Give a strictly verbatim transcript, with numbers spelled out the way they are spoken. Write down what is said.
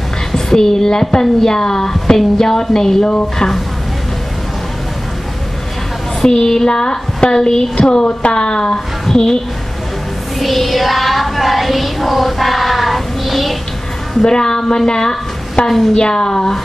ศีลและปัญญาเป็นยอดในโลกค่ะ ศีละปริโทตาหิ ศีลปริโทตาหิ บรามณปัญญา